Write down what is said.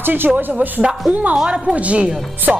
Partir de hoje eu vou estudar uma hora por dia, só.